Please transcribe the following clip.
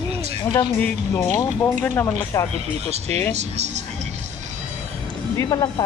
Ang lamig, no? Bongga naman masyado dito, te. Di man lang.